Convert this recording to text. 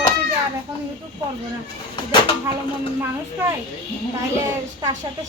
বলছি যে আর এখন ইউটিউব করবো না, যদি একটা ভালো মনের মানুষ পাই তাহলে তার সাথে।